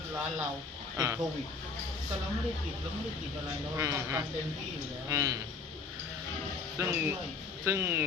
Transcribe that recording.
ร้านเราติดโควิด แต่เราไม่ได้ติดเราไม่ได้ติดอะไรเราป้องกันเต็มที่อยู่แล้ว ซึ่ง